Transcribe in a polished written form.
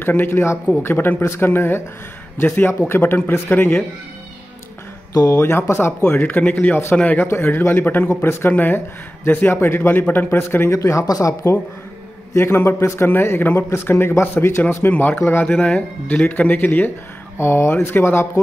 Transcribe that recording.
करने के लिए आपको okay button press करना है। जैसे ही आप okay button press करेंगे तो यहाँ पर आपको एडिट करने के लिए ऑप्शन आएगा, तो एडिट वाली बटन को प्रेस करना है। जैसे ही आप एडिट वाली बटन प्रेस करेंगे तो यहाँ पर आपको एक नंबर प्रेस करना है। एक नंबर प्रेस करने के बाद सभी चैनल्स में मार्क लगा देना है डिलीट करने के लिए। और इसके बाद आपको